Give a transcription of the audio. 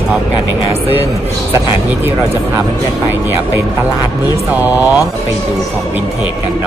ช็อปกันนะฮะซึ่งสถานที่ที่เราจะพาเพื่อนๆไปเนี่ยเป็นตลาดมือสองไปดูของวินเทจกันเนาะ